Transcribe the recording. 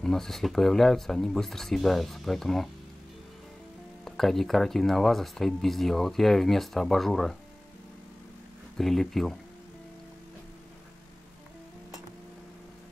У нас, если появляются, они быстро съедаются. Поэтому такая декоративная ваза стоит без дела. Вот я ее вместо абажура прилепил.